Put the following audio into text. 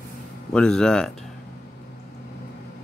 What is that?